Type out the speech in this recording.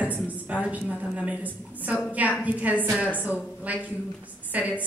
Municipale, puis Madame la mairesse. So yeah, because so like you said, it's